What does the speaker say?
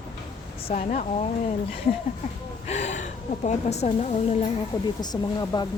Sana all. Mapapasana all na lang ako dito sa mga bag.